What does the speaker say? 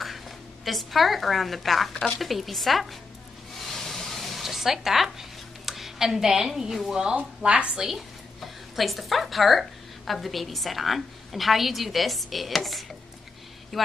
This part around the back of the Babyset, just like that. And then you will, lastly, place the front part of the Babyset on. And how you do this is you want